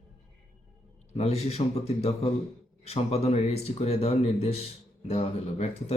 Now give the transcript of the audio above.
নালিশি সম্পত্তির দখল সম্পাদন রেজিস্ট্রি করে দেওয়ার নির্দেশ দেওয়া হলো। ব্যর্থতা।